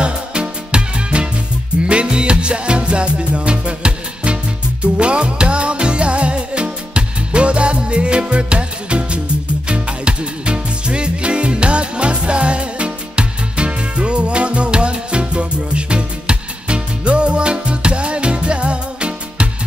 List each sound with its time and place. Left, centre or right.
0.0 s music: right